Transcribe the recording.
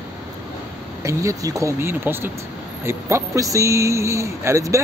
And yet you call me an apostate? Hypocrisy at its best.